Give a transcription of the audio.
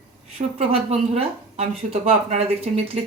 সুপ্রভাত বন্ধুরা, আমি সুতপা, আপনারা দেখছেন মিথিলি।